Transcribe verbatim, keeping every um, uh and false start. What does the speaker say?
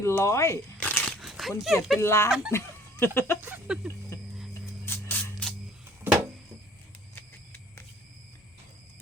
ร้อย คนเกลียดเป็นล้าน